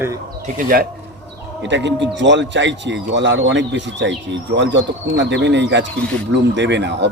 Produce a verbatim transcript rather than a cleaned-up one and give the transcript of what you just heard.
থেকে যায়। এটা কিন্তু জল চাইছে, জল আরও অনেক বেশি চাইছে। জল যতক্ষণ না দেবেন এই গাছ কিন্তু ব্লুম দেবে না।